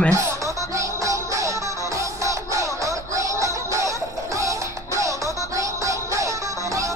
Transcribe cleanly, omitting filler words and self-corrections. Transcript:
Promise.